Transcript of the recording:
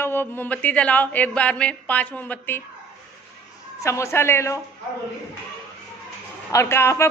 वो मोमबत्ती जलाओ एक बार में 5 मोमबत्ती। समोसा ले लो। और कहाँ पर?